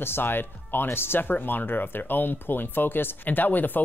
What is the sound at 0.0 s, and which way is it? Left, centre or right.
Speech, left.